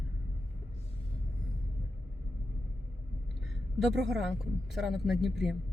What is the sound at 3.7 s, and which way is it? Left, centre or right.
A man's voice, centre.